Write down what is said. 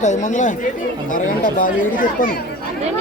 Time ఉందిలే, అరగంట బాగా వేడి చెప్పాను.